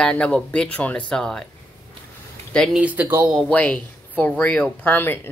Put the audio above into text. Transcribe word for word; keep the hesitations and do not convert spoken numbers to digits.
Got another bitch on the side. That needs to go away. For real. Permanent.